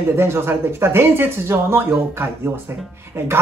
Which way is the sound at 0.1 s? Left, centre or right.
Right.